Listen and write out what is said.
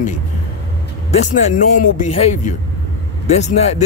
Me? That's not normal behavior. That's not.